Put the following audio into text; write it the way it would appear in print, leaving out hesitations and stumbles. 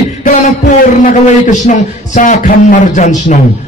Ka la nang pur na kawei ka shnong sha kham marjan shnong.